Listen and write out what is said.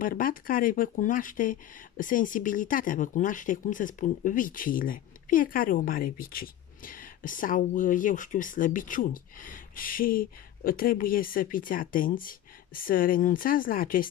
Bărbat care vă cunoaște sensibilitatea, vă cunoaște, cum să spun, viciile. Fiecare om are vicii sau, eu știu, slăbiciuni și trebuie să fiți atenți, să renunțați la aceste.